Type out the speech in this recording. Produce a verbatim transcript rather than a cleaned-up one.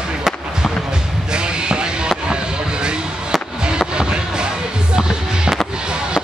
Big one. They're like, they're like the Dragon in uh, Lord of the Rings.